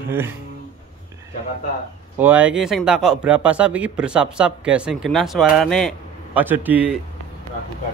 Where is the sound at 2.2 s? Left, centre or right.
Centre.